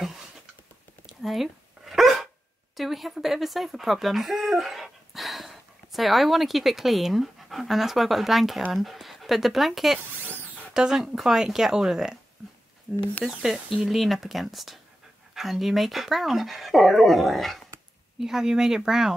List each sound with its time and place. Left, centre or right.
1.0 s dog: centre
2.8 s speech: centre
12.9 s speech: centre
13.3 s speech: centre